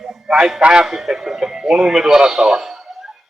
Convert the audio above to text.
काय काय अपेक्षा आहेत तुमच्या, कोण उमेदवार असावा?